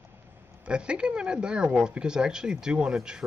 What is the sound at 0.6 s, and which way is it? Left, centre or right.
Speech, centre.